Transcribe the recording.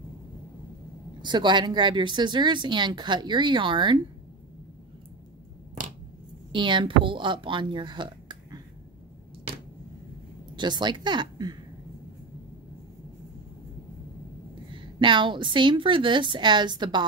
So go ahead and grab your scissors and cut your yarn and pull up on your hook. Just like that. Now, same for this as the